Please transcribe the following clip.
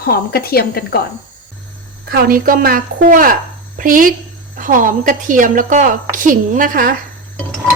หอมกระเทียมกันก่อน คราวนี้ก็มาคั่วพริก หอมกระเทียมแล้วก็ขิงนะคะ